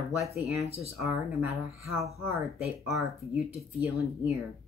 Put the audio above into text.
What the answers are, no matter how hard they are for you to feel and hear.